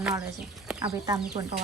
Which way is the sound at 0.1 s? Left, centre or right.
Centre.